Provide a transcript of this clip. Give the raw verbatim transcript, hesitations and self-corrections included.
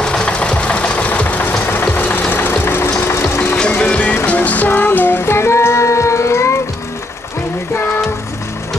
Samen verder. En ik dacht.